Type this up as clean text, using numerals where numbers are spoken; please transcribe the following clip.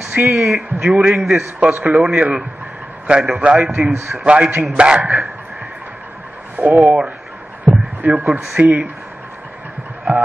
See during this postcolonial kind of writings, writing back, or you could see